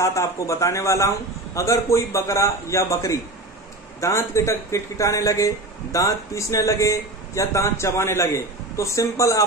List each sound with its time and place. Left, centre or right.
0.0 s a man's voice: left